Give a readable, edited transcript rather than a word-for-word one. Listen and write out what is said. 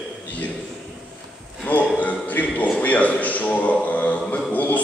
Є. Ну, крім того, поясню, що ми голосуємо.